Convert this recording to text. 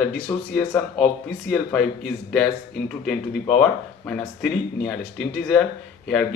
The dissociation of PCl5 is dash into 10 to the power minus 3 nearest integer. Here